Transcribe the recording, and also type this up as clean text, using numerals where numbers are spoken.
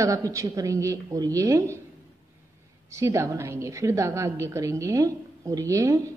धागा पीछे करेंगे और ये सीधा बनाएंगे, फिर धागा आगे करेंगे और ये।